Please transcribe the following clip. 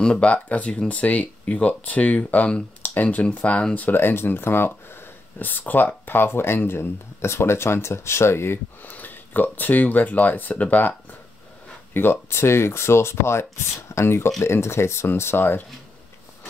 On the back, as you can see, you've got two engine fans for the engine to come out. It's quite a powerful engine. That's what they're trying to show you. You've got two red lights at the back. You've got two exhaust pipes, and you've got the indicators on the side.